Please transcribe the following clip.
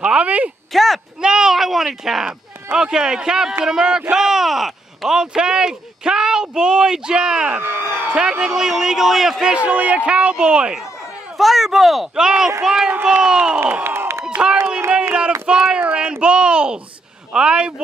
Javi? Cap! No, I wanted Cap. Okay, Captain America! I'll take Cowboy Jeff! Technically, legally, officially a cowboy. Fireball! Oh, Fireball! Entirely made out of fire and balls. I